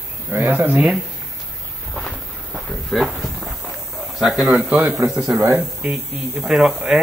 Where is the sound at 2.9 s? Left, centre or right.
Centre.